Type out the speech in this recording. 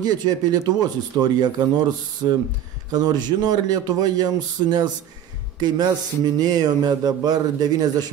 Apie Lietuvos istoriją, ką nors žino, ar Lietuva jiems, nes kai mes minėjome dabar 90.